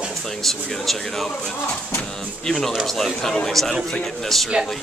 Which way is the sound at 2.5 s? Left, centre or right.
Centre.